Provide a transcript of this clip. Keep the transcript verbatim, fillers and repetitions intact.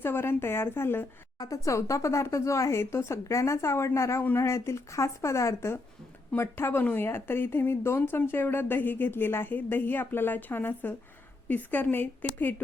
वरण तयार झालं. आता चौथा पदार्थ जो आहे तो सगळ्यांनाच आवडणारा उन्हाळ्यातील खास पदार्थ मठ्ठा बनवूया. तर इथे मी दोन चमचे एवढं दही घेतलेलं आहे. दही आपल्याला छान असं विस्करने ते फेटून.